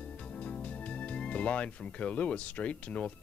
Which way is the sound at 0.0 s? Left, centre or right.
Left.